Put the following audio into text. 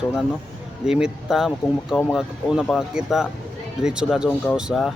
No? Limit ta kung kaw una pakakita, diretso dajon kaw sa.